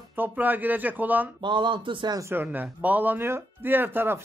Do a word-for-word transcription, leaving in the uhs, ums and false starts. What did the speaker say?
Toprağa girecek olan bağlantı sensörüne bağlanıyor. Diğer taraf